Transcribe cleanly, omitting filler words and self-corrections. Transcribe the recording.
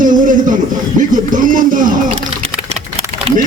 ఊరేగుతాను. మీకు దమ్ముందా?